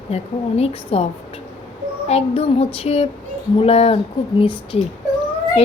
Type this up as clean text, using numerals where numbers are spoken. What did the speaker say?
দেখো অনেক সফট, একদম হচ্ছে মোলায়েম, খুব মিষ্টি।